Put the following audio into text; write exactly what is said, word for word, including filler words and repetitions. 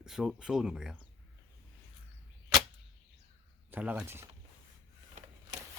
쏘, 쏘는 거야. 잘 나가지.